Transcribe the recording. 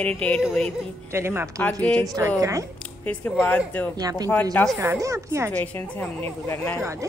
Irritate हो रही थी। चलिए हम आपकी आगे स्टार्ट कराएं। फिर इसके बाद बहुत टफ सिचुएशन से हमने गुजरना है।